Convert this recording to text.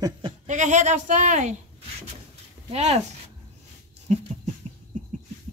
Take a head outside. Yes.